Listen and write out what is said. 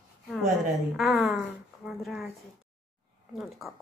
Квадратик. А, квадратики. Ну, как.